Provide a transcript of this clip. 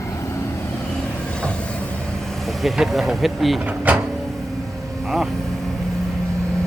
6HH และ 6HE